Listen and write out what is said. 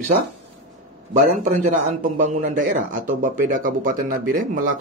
Bisa? Badan Perencanaan Pembangunan Daerah atau Bappeda Kabupaten Nabire.